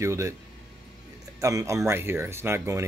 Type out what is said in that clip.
It. I'm right here. It's not going.